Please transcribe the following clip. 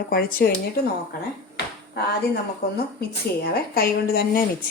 കുഴച്ച് കഴിഞ്ഞിട്ട് നോക്കണേ. ആദ്യം നമുക്കൊന്ന് മിക്സ് ചെയ്യാവേ, കൈ കൊണ്ട് തന്നെ മിക്സ്.